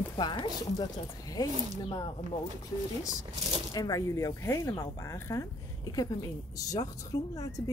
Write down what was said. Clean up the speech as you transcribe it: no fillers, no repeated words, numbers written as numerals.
Paars, omdat dat helemaal een modekleur is. En waar jullie ook helemaal op aangaan. Ik heb hem in zacht groen laten.